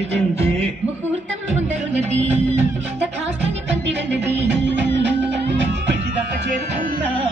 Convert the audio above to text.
ముహూర్తం ముందరున్నది, తథాస్తని పందిరన్నది. పెళ్లి దాకా చేరుకున్నా.